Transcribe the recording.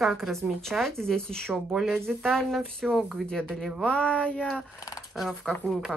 Как размечать? Здесь еще более детально все, где долевая, в какую